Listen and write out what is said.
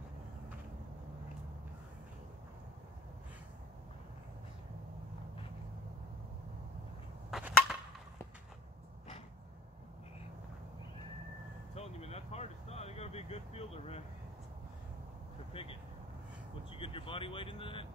I'm telling you, man, that's hard to stop. You got to be a good fielder, man, to pick it. Once you get your body weight into that.